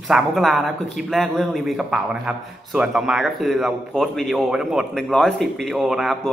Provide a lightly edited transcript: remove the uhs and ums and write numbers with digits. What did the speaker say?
13 มกรานะครับคือคลิปแรกเรื่องรีวิวกระเป๋านะครับ ส่วนต่อมาก็คือเราโพสต์วิดีโอไว้ทั้งหมด 110 วิดีโอนะครับ